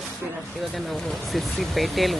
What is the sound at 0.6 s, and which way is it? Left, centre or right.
A woman's voice, centre.